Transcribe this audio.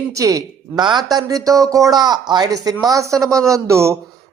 నా తండ్రితో కూడా ఆయన సింహాసనమునందు.